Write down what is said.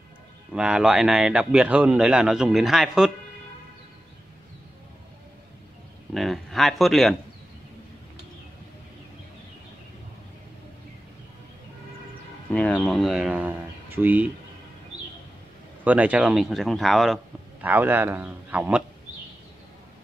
Và loại này đặc biệt hơn đấy là nó dùng đến 2 phớt. Này, 2 phớt liền. Nên là mọi người là chú ý. Phớt này chắc là mình sẽ không tháo ra đâu, tháo ra là hỏng mất.